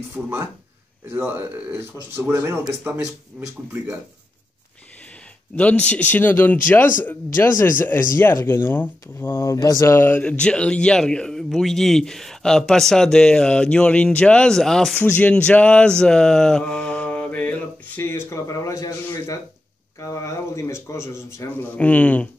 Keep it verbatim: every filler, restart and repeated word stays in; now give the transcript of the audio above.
Formar és, el- és segurament el que està més, més complicat. Doncs, si no, doncs jazz, jazz és, és llarg, no? Uh, Vas a, llarg, vull dir, uh, passar de uh, New Orleans Jazz a Fusion Jazz. Uh, Uh, bé, la, sí, és que la paraula jazz en realitat cada vegada vol dir més coses, em sembla. Mm.